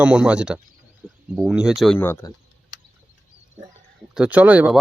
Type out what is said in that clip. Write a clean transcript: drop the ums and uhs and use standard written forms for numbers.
নম্বর মাছ এটা বউনি হয়েছে ওই মাথায়। তো চলো এবার।